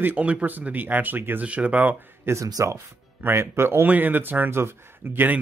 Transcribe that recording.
The only person that he actually gives a shit about is himself, right? But only in the terms of getting